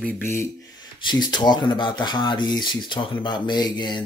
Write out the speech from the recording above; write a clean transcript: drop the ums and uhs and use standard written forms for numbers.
Beat. She's talking about the hotties. She's talking about Megan.